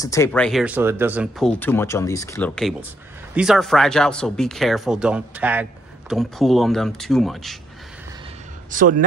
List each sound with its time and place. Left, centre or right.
0.0 s speech: centre
8.6 s speech: right